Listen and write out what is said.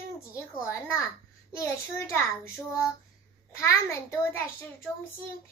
集合呢。列车长说：“他们都在市中心。”